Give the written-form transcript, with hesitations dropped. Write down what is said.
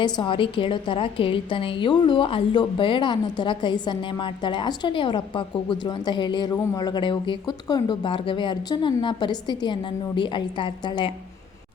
ಸಾರಿ ಕೇಳೋ ಥರ ಕೇಳ್ತಾನೆ. ಇವಳು ಅಲ್ಲೋ ಬೇಡ ಅನ್ನೋ ಥರ ಕೈ ಸನ್ನೆ ಮಾಡ್ತಾಳೆ. ಅಷ್ಟರಲ್ಲಿ ಅವರಪ್ಪ ಕೂಗಿದ್ರು ಅಂತ ಹೇಳಿ ರೂಮ್ ಒಳಗಡೆ ಹೋಗಿ ಕುತ್ಕೊಂಡು ಭಾರ್ಗವಿ ಅರ್ಜುನನ್ನ ಪರಿಸ್ಥಿತಿಯನ್ನು ನೋಡಿ ಅಳ್ತಾ ಇರ್ತಾಳೆ.